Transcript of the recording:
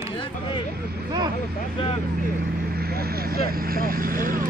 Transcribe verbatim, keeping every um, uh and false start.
Seven, six.